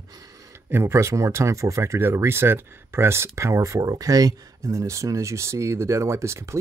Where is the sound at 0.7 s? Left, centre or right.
Right.